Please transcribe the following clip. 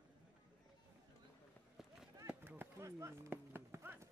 Rocky.